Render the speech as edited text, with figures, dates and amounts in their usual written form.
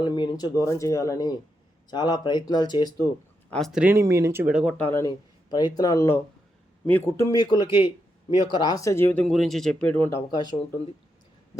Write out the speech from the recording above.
మీ నుంచి దూరం చేయాలని చాలా ప్రయత్నాలు చేస్తూ ఆ స్త్రీని మీ నుంచి విడగొట్టాలని ప్రయత్నాల్లో మీ కుటుంబీకులకి మీ యొక్క రహస్య జీవితం గురించి చెప్పేటువంటి అవకాశం ఉంటుంది.